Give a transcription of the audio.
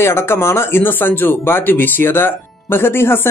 അടക്കമാണ് ഇന്ന് സഞ്ജു ബാറ്റ് വീശിയത്. മെഹദി ഹസൻ.